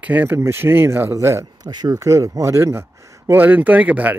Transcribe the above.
Camping machine out of that. I sure could have. Why didn't I? Well, I didn't think about it.